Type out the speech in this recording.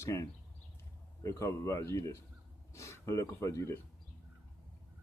Can. They covered by Jesus. Look for Jesus.